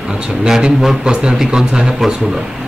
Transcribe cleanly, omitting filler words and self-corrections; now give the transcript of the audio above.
अच्छा, Latin word personality कौन सा है? पर्सोना।